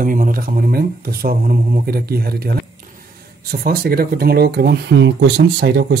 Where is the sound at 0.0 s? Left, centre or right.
Right.